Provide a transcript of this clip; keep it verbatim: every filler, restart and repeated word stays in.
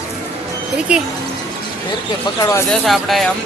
ફિરકી. ફિરકી પકડવા દેશે આપણે.